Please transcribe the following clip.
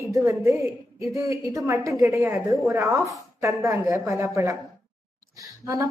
இது வந்து இது மட்டும் கிடையாது, ஒரு ஆஃப் தந்தாங்க பலாப்பழம். ஆனால்.